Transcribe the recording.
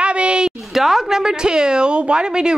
Gabby, dog number 2. Why didn't we do